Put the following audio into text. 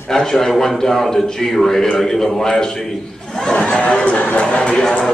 Actually, I went down to G-rated. I give them Lassie from Hollywood.